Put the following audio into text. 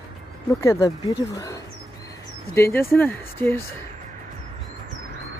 Look at the beautiful. It's dangerous, isn't it? Stairs.